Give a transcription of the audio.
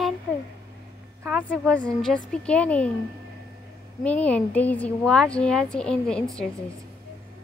The concert wasn't just beginning. Minnie and Daisy watching as the in the instances.